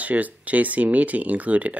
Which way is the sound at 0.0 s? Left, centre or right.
Right.